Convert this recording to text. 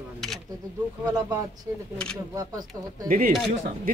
अब तऽ दुख वाला बात छै, लेकिन वापस तऽ होतै। दीदी।